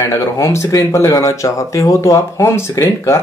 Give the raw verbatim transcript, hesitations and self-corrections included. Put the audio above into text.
And अगर home screen पर लगाना चाहते हो तो आप होम स्क्रीन कर।